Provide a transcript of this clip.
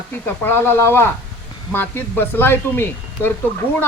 माती कपाळाला लावा, मातीत बसलाय तुम्ही तर तो गुण.